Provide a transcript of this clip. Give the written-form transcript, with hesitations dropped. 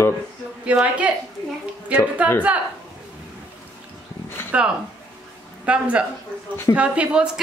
Up. You like it? Yeah. Give it a thumbs up. Thumb. Thumbs up. Tell people it's good.